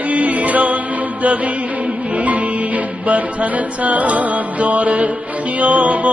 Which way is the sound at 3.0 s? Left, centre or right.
Right.